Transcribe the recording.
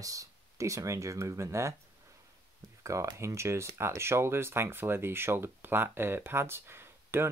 Decent range of movement there. We've got hinges at the shoulders. Thankfully, the shoulder pads don't